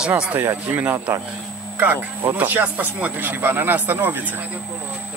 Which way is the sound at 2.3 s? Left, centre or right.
Right.